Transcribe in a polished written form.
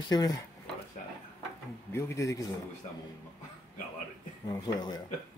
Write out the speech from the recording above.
してくれ。病気出てきそう。したもんが悪い。うん、そうやそうや。